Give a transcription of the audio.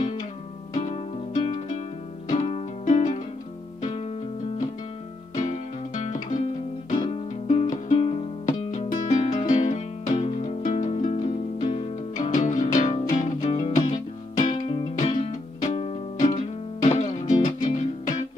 (no speech)